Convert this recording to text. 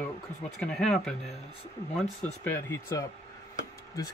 Because what's going to happen is, once this bed heats up, this